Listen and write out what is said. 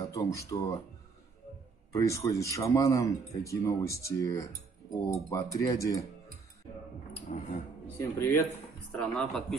О том, что происходит с шаманом, какие новости об отряде. Ага. Всем привет, страна, подписчики.